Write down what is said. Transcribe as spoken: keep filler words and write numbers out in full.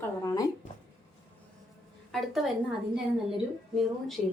കളറാണേ. അടുത്ത വരുന്ന അതിന്റെ തന്നെ നല്ലൊരു മെറൂൺ ഷെയ്ഡ്.